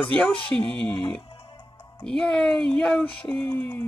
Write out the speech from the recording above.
Yoshi! Yay, Yoshi!